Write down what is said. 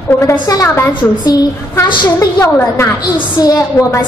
我们的限量版主机，它是利用了哪一些我们？